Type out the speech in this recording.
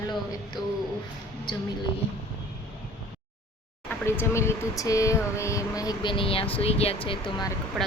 હાલો, હવે તો જમી લઈએ. આપણે જમી લીધું છે. હવે મહેકબેન અહીંયા સૂઈ ગયા છે, તો મારે કપડાં.